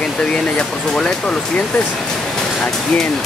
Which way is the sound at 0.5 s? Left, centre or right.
Centre.